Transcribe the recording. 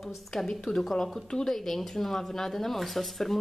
Cabe tudo, eu coloco tudo aí dentro, não lavo nada na mão, só se for